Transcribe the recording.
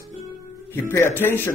He paid attention.